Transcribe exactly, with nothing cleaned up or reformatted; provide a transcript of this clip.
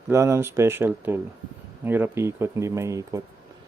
Kailangan ng special tool. Ang hirap ikot, hindi maiikot.